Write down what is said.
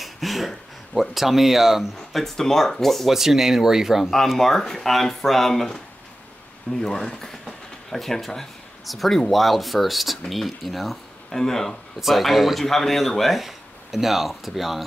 Sure. What? Tell me. It's the Marks. What's your name and where are you from? I'm Mark. I'm from New York. I can't drive. It's a pretty wild first meet, you know? I know. It's like, hey. Would you have it any other way? No, to be honest.